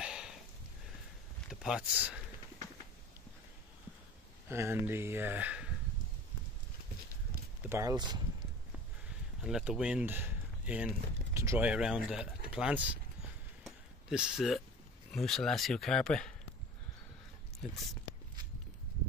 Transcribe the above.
The pots and the barrels, and let the wind in to dry around the plants. This is a Musa lasiocarpa. It's